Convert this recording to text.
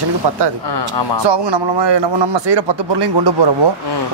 பத்தாது. ஸோ அவங்க நம்ம செய்கிற 10 பொருளையும் கொண்டு போகிறப்போ.